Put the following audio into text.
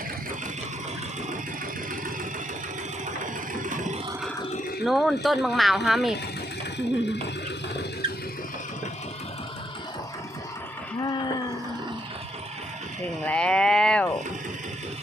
นู่นต้นมังเหมาฮามิบ ถึงแล้ว